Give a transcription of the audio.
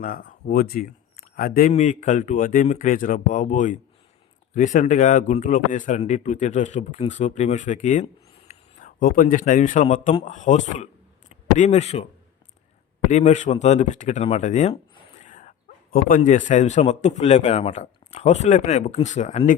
OG అదేమి కల్టు, అదేమి craze రా బాబోయ్. రీసెంట్గా గుంటూరులో ఓపెన్ చేశారండి 2 థియేటర్స్లో బుకింగ్స్ ప్రీమియర్ షోకి. ఓపెన్ చేసిన 5 నిమిషాలు మొత్తం housefull. Premiere show 1000 rupees ticket అనమాట. అది ఓపెన్ చేస్తే 5 నిమిషాలు మొత్తం ఫుల్ అయిపోయాయి అనమాట. హౌస్ఫుల్ అయిపోయినాయి బుకింగ్స్ అన్నీ.